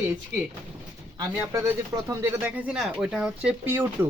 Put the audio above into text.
HK। আমি আপনাদের যে প্রথম যেটা দেখাইছি না, ওইটা হচ্ছে PU2।